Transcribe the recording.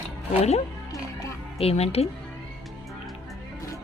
ఓలు ఏమంటుంది?